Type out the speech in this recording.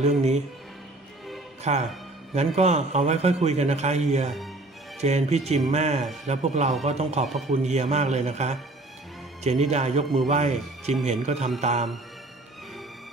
เรื่องนี้ ค่ะ งั้นก็เอาไว้ค่อยคุยกันนะคะเฮีย เจนพี่จิมแม่ และพวกเราก็ต้องขอบพระคุณเฮียมากเลยนะคะ เจนิดายกมือไหว้ จิมเห็นก็ทำตาม